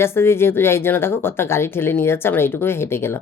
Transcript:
রাস্তা দিয়ে যেহেতু যাই, জন্য দেখো কত গাড়ি ঠেলে নিয়ে যাচ্ছে, আমরা এইটুকু হেঁটে গেলাম।